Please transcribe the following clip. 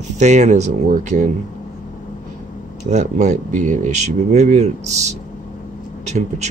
Fan isn't working. That might be an issue, but maybe it's temperature.